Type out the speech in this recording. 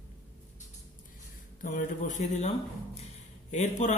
তো আমরা এটা বসিয়ে দিলাম। এরপর।